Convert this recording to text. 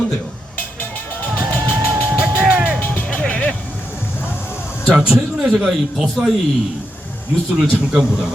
돼요. 자, 최근에 제가 이 법사위 뉴스를 잠깐 보다가.